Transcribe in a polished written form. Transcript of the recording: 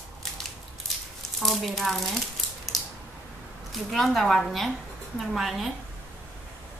Obieramy. Wygląda ładnie, normalnie.